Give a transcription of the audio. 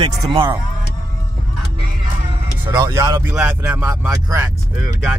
Fixed tomorrow. So y'all don't be laughing at my cracks. They got.